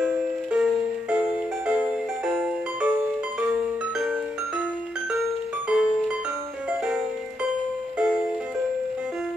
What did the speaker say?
(no speech)